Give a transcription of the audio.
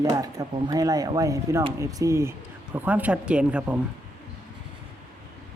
ญาตครับผมให้ไล่เอาไว้ให้พี่น้อง FC เพื่อความชัดเจนครับผม